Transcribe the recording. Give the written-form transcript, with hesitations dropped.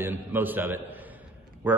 Most of it. We're